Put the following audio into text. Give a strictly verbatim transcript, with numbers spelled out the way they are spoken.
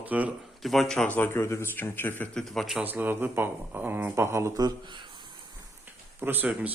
Divar kağızları gördüyünüz kimi keyfiyyətli divar kağızlarıdır, bahalıdır. Burası evimizin.